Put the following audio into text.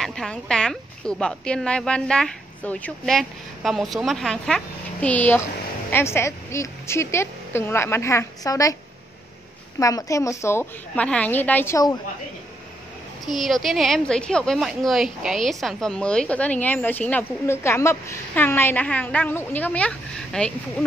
Tháng 8, Cửu Bảo Tiên Lai Vanda, rồi trúc đen và một số mặt hàng khác. Thì em sẽ đi chi tiết từng loại mặt hàng sau đây. Và thêm một số mặt hàng như đai châu. Thì đầu tiên thì em giới thiệu với mọi người cái sản phẩm mới của gia đình em, đó chính là phụ nữ cá mập. Hàng này là hàng đang nụ như các bác nhé. Đấy, phụ nữ.